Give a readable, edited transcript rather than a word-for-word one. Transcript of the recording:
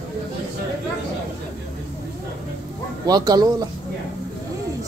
Wakalola.